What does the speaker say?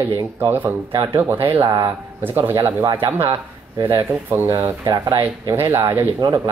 Giao diện coi cái phần camera trước bạn thấy là mình sẽ có được phần giải là 13 chấm ha. Thì đây là cái phần cài đặt ở đây thì bạn thấy là giao diện của nó được.